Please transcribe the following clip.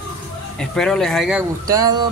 Espero les haya gustado.